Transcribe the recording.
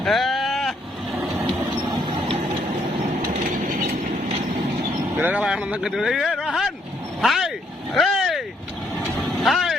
పిల్లగాలు ఆనందంగా చూడు. ఏ Rohan, hi, hi.